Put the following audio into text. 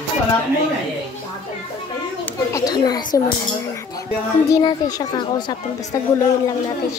Ito na, simulan na natin. Hindi natin siya kakausapin, basta guluhin lang natin siya.